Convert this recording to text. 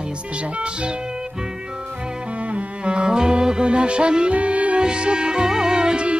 Jest rzecz. Kogo nasza miłość obchodzi?